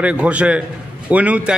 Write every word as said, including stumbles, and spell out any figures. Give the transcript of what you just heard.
ঘষে অনু।